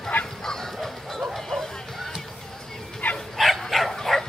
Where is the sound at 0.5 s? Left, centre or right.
Centre.